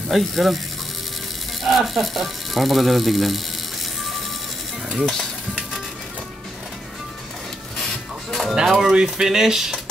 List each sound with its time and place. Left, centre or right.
0.1 s speech: centre
1.6 s speech: centre
4.9 s music: centre
8.3 s music: centre
8.6 s speech: centre